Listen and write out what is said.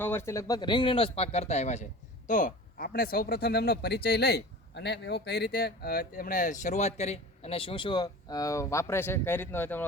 વર્ષથી લગભગ રીંગણીનો જ પાક કરતા આવ્યા છે. તો આપણે સૌપ્રથમ એમનો પરિચય લઈ અને એવો કઈ રીતે તેમણે શરૂઆત કરી અને શું શું વાપરે છે, કઈ રીતનો તેમનો.